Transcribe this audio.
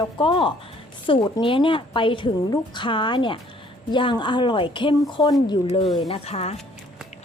แล้วก็สูตรนี้เนี่ยไปถึงลูกค้าเนี่ยยังอร่อยเข้มข้นอยู่เลยนะคะ